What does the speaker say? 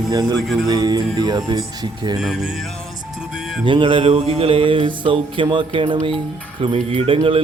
ഞങ്ങൾക്ക് വേണ്ടി അപേക്ഷിക്കണമേ. ഞങ്ങളുടെ രോഗികളെ സൗഖ്യമാക്കണമേ. കൃമികീടങ്ങളിൽ